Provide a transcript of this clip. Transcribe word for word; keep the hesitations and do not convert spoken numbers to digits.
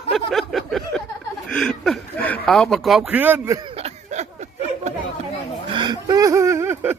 เอาประกอบคืน